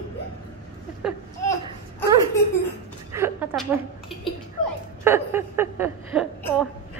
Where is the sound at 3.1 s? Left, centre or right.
Centre.